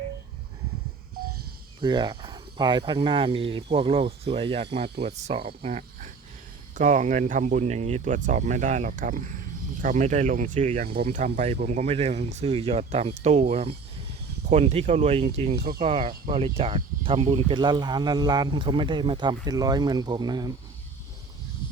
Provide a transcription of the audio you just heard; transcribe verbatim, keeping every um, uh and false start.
เพื่อภายภาคหน้ามีพวกโลกสวยอยากมาตรวจสอบนะ ก็เงินทำบุญอย่างนี้ตรวจสอบไม่ได้หรอกครับ เขาไม่ได้ลงชื่ออย่างผมทำไป ผมก็ไม่ได้ลงชื่อหยอดตามตู้ครับ คนที่เขารวยจริง ๆเขาก็บริจาคทำบุญเป็นล้านล้านล้านล้านเขาไม่ได้มาทำเป็นร้อยเหมือนผมนะครับ